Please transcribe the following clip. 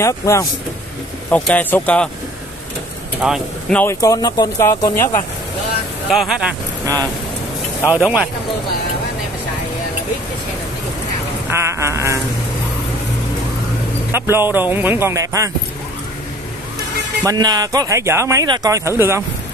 Nhớt phải không? Ok, số cơ. Rồi, nồi con nó con cơ con nhớt à? Cơ hết à? À. Rồi đúng rồi. Tắp lô đồ cũng vẫn còn đẹp ha. Mình có thể dở máy ra coi thử được không?